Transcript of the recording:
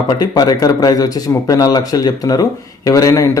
Property per acre price వచ్చేసి 34 లక్షలు చెప్తున్నారు. ఎవరైనా.